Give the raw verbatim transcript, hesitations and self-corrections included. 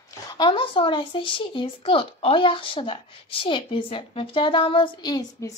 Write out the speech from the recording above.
Ondan sonra isə she is good. O yaxşıdır. She bizim mübtədamız, is bizim.